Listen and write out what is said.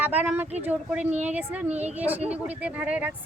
আবার আমাকে জোর করে নিয়ে গেছিলো, নিয়ে গিয়ে শিলিগুড়িতে ভাড়ায় রাখছে।